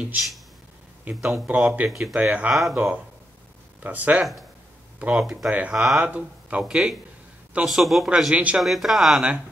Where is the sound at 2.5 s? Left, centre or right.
Centre.